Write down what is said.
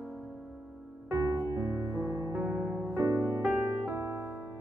(no speech)